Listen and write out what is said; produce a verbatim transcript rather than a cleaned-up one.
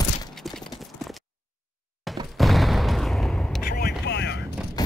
Throwing fire.